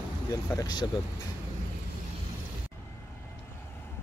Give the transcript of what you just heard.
ديال فريق الشباب.